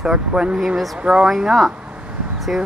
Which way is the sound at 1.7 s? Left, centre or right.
Right.